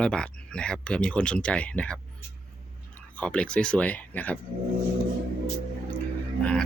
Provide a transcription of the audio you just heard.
บาทนะครับเผื่อมีคนสนใจนะครับ ขอบเหล็กสวยๆนะครับ